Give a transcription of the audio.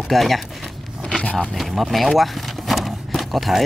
Ok nha. Cái hộp này thì móp méo quá, có thể.